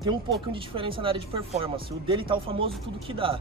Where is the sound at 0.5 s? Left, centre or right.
Centre.